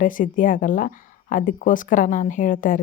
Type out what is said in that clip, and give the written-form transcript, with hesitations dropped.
ಸಿದ್ಧಿ ಆಗಲ್ಲ. ಅದಕ್ಕೋಸ್ಕರ ನಾನು ಹೇಳ್ತಾ.